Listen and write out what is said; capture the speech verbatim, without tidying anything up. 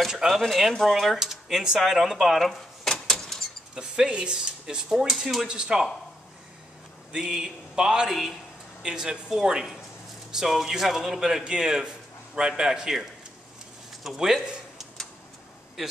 Got your oven and broiler inside on the bottom. The face is forty-two inches tall. The body is at forty, so you have a little bit of give right back here. The width is